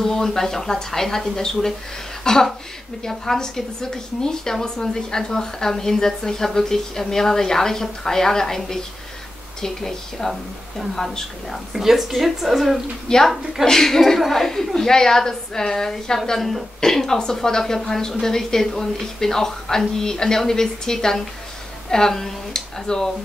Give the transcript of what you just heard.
Und weil ich auch Latein hatte in der Schule. Aber mit Japanisch geht es wirklich nicht, da muss man sich einfach hinsetzen. Ich habe wirklich mehrere Jahre, ich habe 3 Jahre eigentlich täglich Japanisch gelernt. Und jetzt geht's? Also Ja. Du kannst dich gut unterhalten. Ja, ich habe dann auch sofort auf Japanisch unterrichtet und ich bin auch an der Universität dann, also.